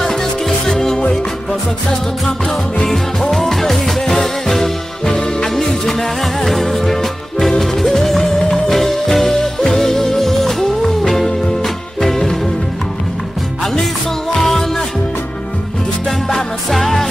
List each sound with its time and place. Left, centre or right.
0.0 s music: centre
2.8 s music: centre
5.0 s music: left
5.5 s music: centre
14.3 s music: centre
16.7 s music: centre